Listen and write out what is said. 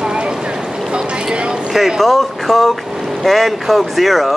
Okay, both Coke and Coke Zero.